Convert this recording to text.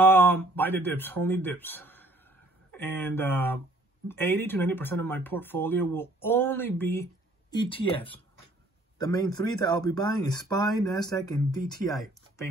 Buy the dips, only dips. And 80 to 90% of my portfolio will only be ETFs. The main three that I'll be buying is SPY, NASDAQ, and VTI.